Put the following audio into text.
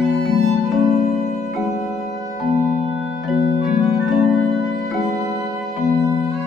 (no speech)